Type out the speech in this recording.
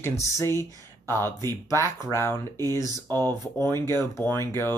You can see the background is of Oingo Boingo.